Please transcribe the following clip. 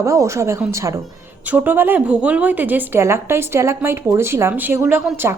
বাবা, ওসব এখন ছাড়ো। ছোটোবেলায় ভূগোল বইতে যে স্ট্যালাকটাইট স্ট্যালাকমাইট পড়েছিলাম সেগুলো এখন।